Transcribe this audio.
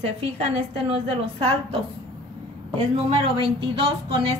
Se fijan, este no es de los altos, es número 22. Con este.